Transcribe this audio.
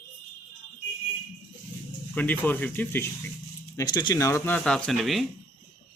2450, free shipping. Next వచ్చి నవరత్న tops అండి ఇవి.